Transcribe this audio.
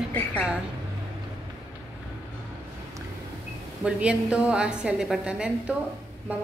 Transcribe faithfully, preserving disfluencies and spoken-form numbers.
Despejada. Volviendo hacia el departamento, vamos.